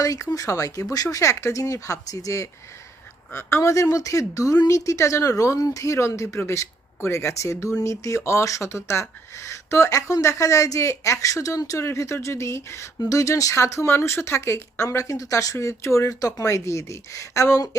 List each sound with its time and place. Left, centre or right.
0.0 s speech: left
4.9 s speech: left